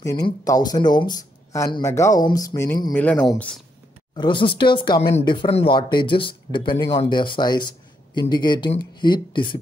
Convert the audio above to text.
meaning 1000 ohms and megaohms meaning million ohms. Resistors come in different wattages depending on their size, indicating heat dissipation.